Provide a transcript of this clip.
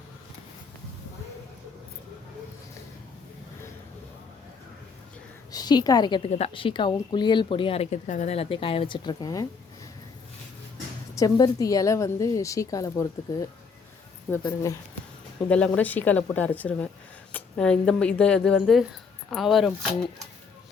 ஷீக்கா அரைக்கிறதுக்கு தான், ஷீக்காவும் குளியல் பொடியும் அரைக்கிறதுக்காக தான் எல்லாத்தையும் காய வச்சிட்ருக்கேன். செம்பருத்தி இலை வந்து ஷீக்காவில் போகிறதுக்கு. இதை பாருங்க, இதெல்லாம் கூட ஷீக்காவில் போட்டு அரைச்சிருவேன். இது வந்து ஆவாரம் பூ.